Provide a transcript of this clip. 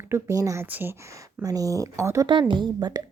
একটু পেন আছে, মানে অতটা নেই, বাট।